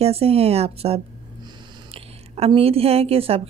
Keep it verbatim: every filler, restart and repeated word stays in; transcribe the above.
कैसे हैं आप सब? उम्मीद है कि सब।